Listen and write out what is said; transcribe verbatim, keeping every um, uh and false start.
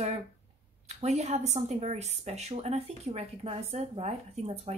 So what you have is something very special, and I think you recognize it, right? I think that's why